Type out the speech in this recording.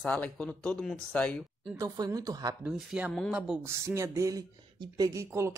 Sala e quando todo mundo saiu, então foi muito rápido. Eu enfiei a mão na bolsinha dele e peguei e coloquei.